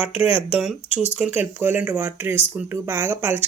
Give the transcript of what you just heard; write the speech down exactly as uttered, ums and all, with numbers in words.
Water వేద్దాం, చూసుకొని కలుపుకోవాలండి. వాటర్ వేసుకుంటూ బాగా పలచ.